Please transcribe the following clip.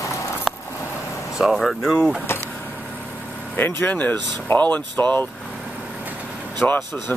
So her new engine is all installed. Exhaust is